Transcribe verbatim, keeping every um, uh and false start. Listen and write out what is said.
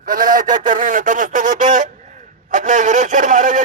गणरायाच्या चरणी नतमस्तक होतो. आपल्या वीरेश्वर महाराज.